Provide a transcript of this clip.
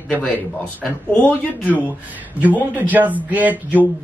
The variables, and all you do, you want to just get your